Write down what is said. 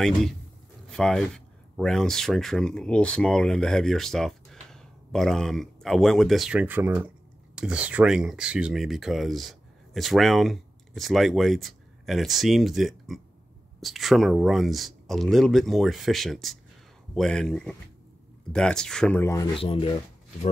95 round string trim, a little smaller than the heavier stuff. But I went with this string trimmer, the string, excuse me, because it's round, it's lightweight, and it seems the trimmer runs a little bit more efficient when that trimmer line is on there.